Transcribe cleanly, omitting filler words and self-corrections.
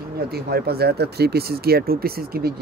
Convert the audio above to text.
नहीं होती हमारे पास, ज़्यादातर 3 पीसेस की है, 2 पीसेस की भी।